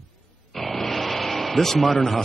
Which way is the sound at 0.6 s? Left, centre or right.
Centre.